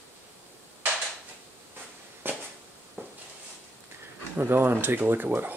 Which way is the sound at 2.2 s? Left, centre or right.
Right.